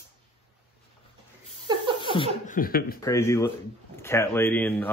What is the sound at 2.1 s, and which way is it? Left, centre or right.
Speech, centre.